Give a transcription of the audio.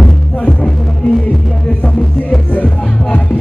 Sabes que la artillería de esta música se rapa.